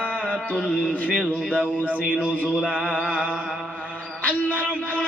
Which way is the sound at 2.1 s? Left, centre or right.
Right.